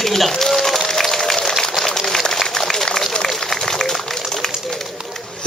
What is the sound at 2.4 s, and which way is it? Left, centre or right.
Run, centre.